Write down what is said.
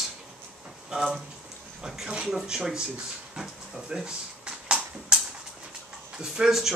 A couple of choices of this. The first choice.